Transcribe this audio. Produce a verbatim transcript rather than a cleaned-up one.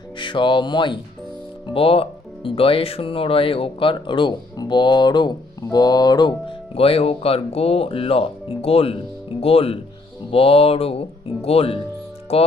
সময়। ব ডয়ে শূন্য রয়ে ওকার রো, বড় বড়। গয়ে ওকার গো ল, গোল গোল, বড় গোল। ক।